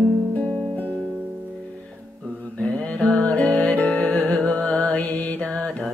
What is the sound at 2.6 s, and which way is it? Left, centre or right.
Music, centre.